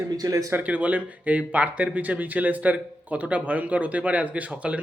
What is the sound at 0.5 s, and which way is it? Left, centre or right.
Speech, right.